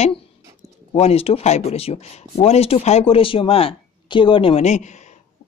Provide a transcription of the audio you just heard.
1:5को ratio. 1:5को रेसियोमा के गर्ने भने।